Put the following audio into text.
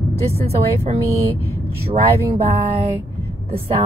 Distance away from me, driving by, the sound.